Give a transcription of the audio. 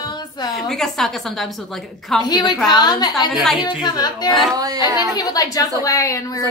So because Taka sometimes would like come to the he would come crowd and stuff. It's like And then he would come up there, and then he would like jump away, and we were.